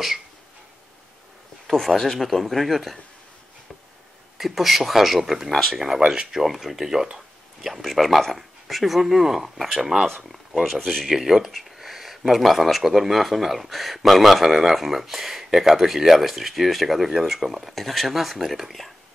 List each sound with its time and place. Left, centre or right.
1.7 s speech: centre
4.4 s speech: centre
6.0 s speech: centre
6.4 s speech: centre
8.0 s speech: centre